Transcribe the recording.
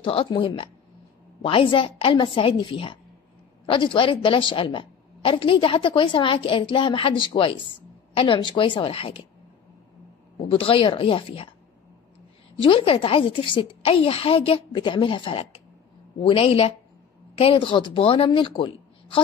بطاقات مهمة وعايزة ألما تساعدني فيها. ردت وقالت بلاش ألما. قالت ليه، ده حتى كويسة معاكي. قالت لها محدش كويس، ألما مش كويسة ولا حاجة، وبتغير رأيها فيها. جويل كانت عايزة تفسد أي حاجة بتعملها فلك، ونايلة كانت غضبانة من الكل.